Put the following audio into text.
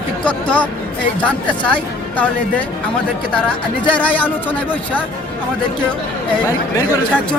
তথ্য এই জানতে চাই, তাহলে আমাদেরকে তারা নিজেরাই আলোচনায় বৈশা আমাদেরকে।